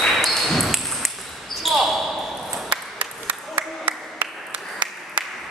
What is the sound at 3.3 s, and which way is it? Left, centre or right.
Applause, centre.